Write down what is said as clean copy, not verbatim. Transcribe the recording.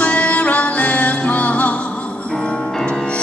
Where I left my heart.